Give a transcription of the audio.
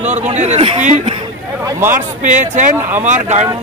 সুন্দরবনের SP marks পেয়েছেন আমার ডায়মন্ড।